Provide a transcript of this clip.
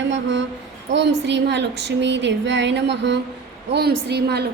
नमः. ओम श्री महालक्ष्मी देव्याय नमः. ओम श्री.